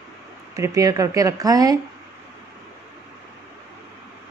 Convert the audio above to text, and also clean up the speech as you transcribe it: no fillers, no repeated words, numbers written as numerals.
Prepare करके रखा है।